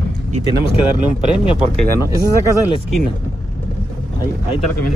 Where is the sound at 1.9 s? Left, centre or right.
Centre.